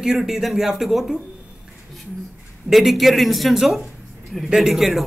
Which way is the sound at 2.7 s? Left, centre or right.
Centre.